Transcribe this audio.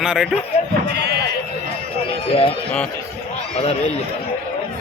అన్న రేటు? 16,000 చెప్పాను.